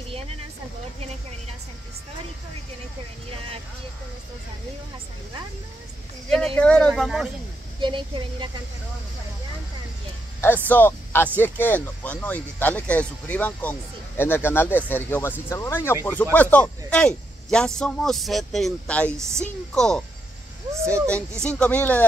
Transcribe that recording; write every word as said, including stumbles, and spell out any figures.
Vienen a El Salvador tienen que venir al Centro Histórico y tienen que venir aquí con nuestros amigos a saludarlos. Y tienen que ver al famoso. Tienen que venir a cantar con Fabián también. Eso, así es que, bueno, invitarles que se suscriban con, sí. en el canal de Sergio Basil Salvadoreño, por supuesto. ¡Ey! Ya somos setenta y cinco, setenta y cinco miles de